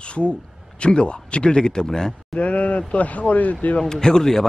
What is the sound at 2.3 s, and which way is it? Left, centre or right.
Speech, left.